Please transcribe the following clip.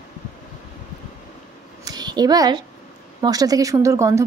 এবার মশলা থেকে সুন্দর গন্ধ।